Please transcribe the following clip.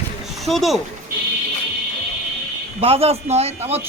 শুধু বাজাজ নয়, আমার।